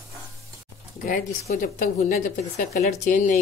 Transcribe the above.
Gas इसको जब तक भूनना, जब तक इसका कलर चेंज नहीं।